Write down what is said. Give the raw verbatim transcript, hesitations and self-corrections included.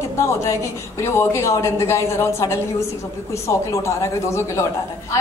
कितना होता है कि when you're working out and the guys around, suddenly you see something, कोई सौ किलो उठा रहा है, कोई दो सौ किलो उठा रहा है।